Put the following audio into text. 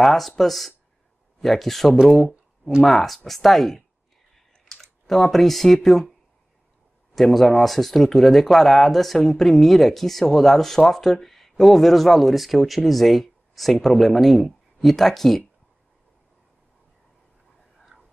Aspas, e aqui sobrou uma aspas. Tá aí. Então, a princípio, temos a nossa estrutura declarada. Se eu imprimir aqui, se eu rodar o software, eu vou ver os valores que eu utilizei sem problema nenhum. E está aqui.